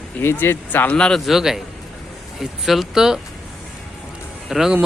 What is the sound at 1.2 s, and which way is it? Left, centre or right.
Speech, centre.